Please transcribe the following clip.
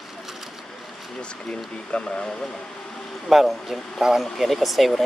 យក screen ពីកាមេរ៉ាមកវិញ។ បាទបងយើងប្រើបានពីនេះក៏ save។